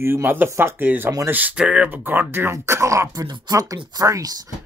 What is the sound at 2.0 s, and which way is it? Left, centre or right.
Speech, right.